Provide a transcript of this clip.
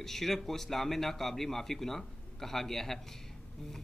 शिरक को इस्लाम में नाकाबिल माफ़ी गुनाह कहा गया है।